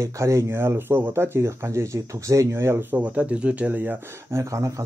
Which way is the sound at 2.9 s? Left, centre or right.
Right.